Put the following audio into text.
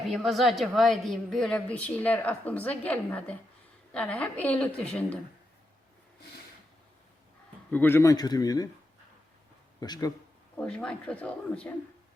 Yapayım, azar cefa edeyim, böyle bir şeyler aklımıza gelmedi. Yani hep iyilik düşündüm. Bu kocaman kötü müydü? Başka? Kocaman kötü olur mu canım?